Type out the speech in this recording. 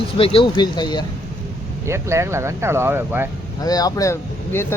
ભાઈ, કેવું ફીલ થાય છે? એકલા એકલા કંટાળો આવે ભાઈ. હવે આપણે બે.